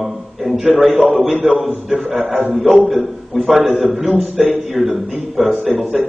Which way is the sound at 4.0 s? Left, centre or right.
Right.